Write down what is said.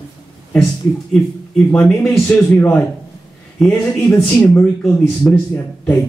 As if my memory serves me right, he hasn't even seen a miracle in his ministry at date.